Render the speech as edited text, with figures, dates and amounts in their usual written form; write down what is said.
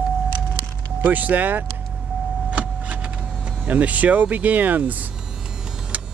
Push that, and the show begins.